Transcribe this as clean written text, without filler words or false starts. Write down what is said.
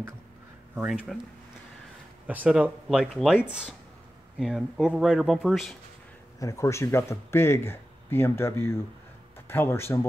Arrangement. A set of like lights and overrider bumpers, and of course you've got the big BMW propeller symbol.